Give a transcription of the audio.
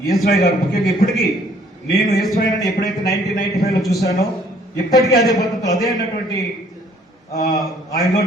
ఈశ్వరయ్య గారు ముఖ్యంగా ఇప్పటికీ నేను ఈశ్వరయ్యని ఎప్పుడైతే 1995లో చూశానో ఇప్పటికీ అదే పద్ధతిలో అదే అన్నటువంటి ఆయనలో.